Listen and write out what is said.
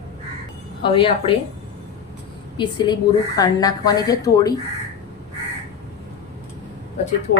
હવે આપણે પીસેલી બુરું ખાંડ નાખવાની છે થોડી, પછી થોડી.